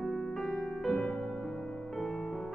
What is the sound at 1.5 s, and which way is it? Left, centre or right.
Music, left.